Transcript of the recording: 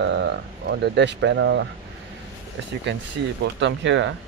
On the dash panel, as you can see bottom here.